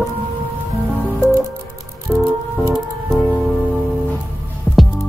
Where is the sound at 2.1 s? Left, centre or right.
Centre.